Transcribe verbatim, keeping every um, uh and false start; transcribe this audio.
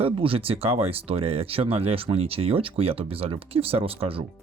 Це дуже цікава історія. Якщо наллєш мені чайочку, я тобі залюбки все розкажу.